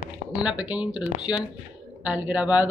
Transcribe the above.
Una pequeña introducción al grabado.